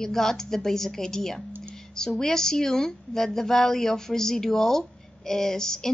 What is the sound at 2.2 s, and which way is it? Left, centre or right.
Speech, centre.